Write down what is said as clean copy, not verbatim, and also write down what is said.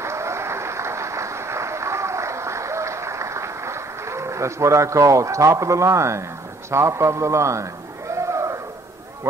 That's what I call top of the line. Top of the line.